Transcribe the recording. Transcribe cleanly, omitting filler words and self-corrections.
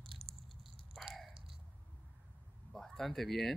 Bastante bien.